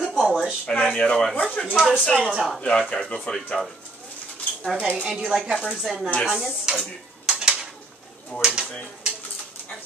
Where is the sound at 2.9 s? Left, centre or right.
Centre.